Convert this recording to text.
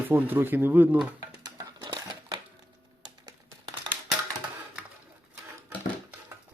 Телефон трохи не видно.